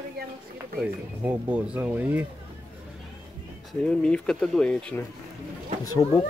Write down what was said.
Aí, um robôzão aí. Isso aí o menino fica até doente, né? Esse robô.